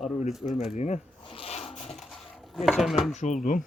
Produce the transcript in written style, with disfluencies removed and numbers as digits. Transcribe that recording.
Arı ölüp ölmediğini. Geçen vermiş olduğum.